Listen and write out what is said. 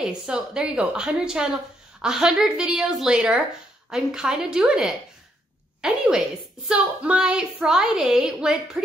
So there you go, 100 videos later, I'm kind of doing it. Anyways, so my Friday went pretty